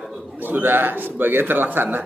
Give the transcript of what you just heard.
Sudah sebagian terlaksana.